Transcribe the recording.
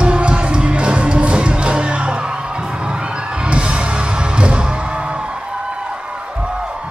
Rising, you guys, and we'll see you in about an hour.